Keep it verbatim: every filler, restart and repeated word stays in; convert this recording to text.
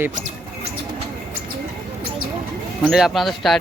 मंडळी, आपण आता स्टार्ट.